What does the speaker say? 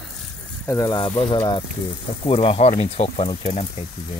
Ez a láb, az a láb, kész. A kurva 30 fok van, úgyhogy nem kell izé.